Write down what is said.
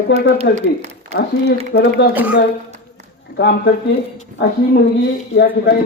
Reporter करते, अशी तरफदार सुंदर काम करते, अशी मुलगी या ठिकाणी.